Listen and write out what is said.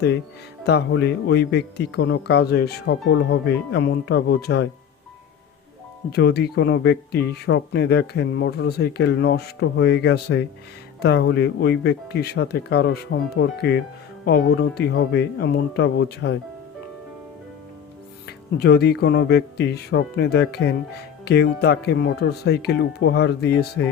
তাহলে ওই ব্যক্তি কোনো কাজে সফল হবে এমনটা বোঝায়। যদি কোনো ব্যক্তি স্বপ্নে দেখেন মোটরসাইকেল নষ্ট হয়ে গেছে, তাহলে ওই ব্যক্তির সাথে কারো সম্পর্কের অবনতি হবে এমনটা বোঝায়। যদি কোনো ব্যক্তি স্বপ্নে দেখেন কেউ তাকে মোটরসাইকেল উপহার দিয়েছে।